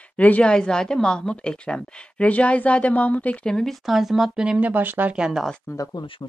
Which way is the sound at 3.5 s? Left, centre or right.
Centre.